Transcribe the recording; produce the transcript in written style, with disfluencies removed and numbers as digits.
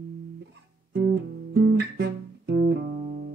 (no speech)